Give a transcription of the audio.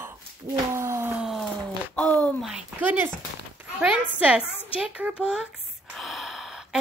Whoa. Oh my goodness. Princess sticker books.